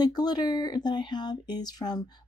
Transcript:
The glitter that I have is from